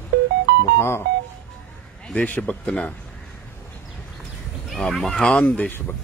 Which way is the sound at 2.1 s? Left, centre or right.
Left.